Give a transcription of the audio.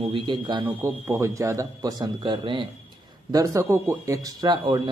Movie के गानों को बहुत ज़्यादा पसंद कर रहे हैं। दर्शकों को एक्स्ट्रा।